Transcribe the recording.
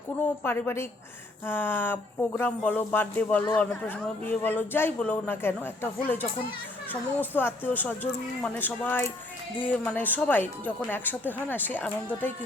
কোনো পারিবারিক প্রোগ্রাম বলো, বার্থডে বলো, অন্নপ্রাশন, বিয়ে বলো, যাই বলো না কেন, একটা হলে যখন সমস্ত আত্মীয় স্বজন মানে সবাই দিয়ে মানে সবাই যখন একসাথে হয় না, সে আনন্দটাই।